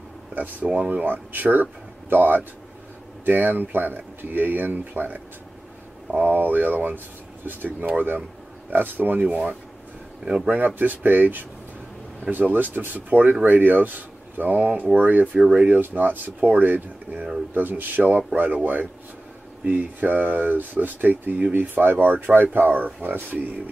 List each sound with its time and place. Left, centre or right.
0.3 s speech: right
10.2 s speech: centre
10.6 s speech: right
15.3 s speech: centre
15.8 s speech: right